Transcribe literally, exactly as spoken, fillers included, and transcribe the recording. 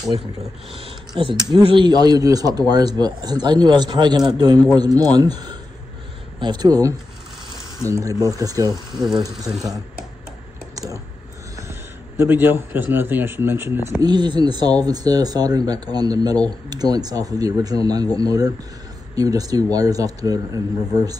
Away from each other. I said, usually all you would do is swap the wires, but since I knew I was probably gonna end up doing more than one, I have two of them, then they both just go reverse at the same time. So, no big deal. Just another thing I should mention. It's an easy thing to solve. Instead of soldering back on the metal joints off of the original nine volt motor, you would just do wires off the motor and reverse.